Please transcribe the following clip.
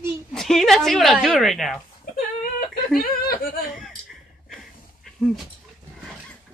Do you not see what I'm doing right now?